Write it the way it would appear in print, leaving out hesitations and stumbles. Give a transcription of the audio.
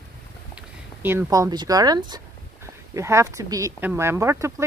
In Palm Beach Gardens, you have to be a member to play.